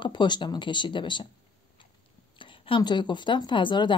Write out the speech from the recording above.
پشتمون کشیده بشه. همونطور گفتم فضا رو در.